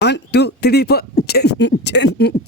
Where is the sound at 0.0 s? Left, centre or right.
Left.